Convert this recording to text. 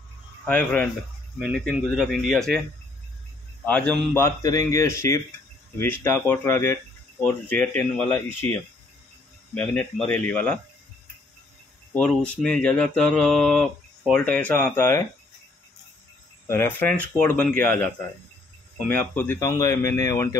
Hi friend, मैं Nitin Gujarat India से। आज हम बात करेंगे स्विफ्ट, विस्टा, क्वाड्राजेट और J10 वाला ECM magnet मरेली वाला। और उसमें ज़्यादातर फॉल्ट ऐसा आता है, रेफरेंस कोड बन के आ जाता है। वो मैं आपको दिखाऊंगा। मैंने वन।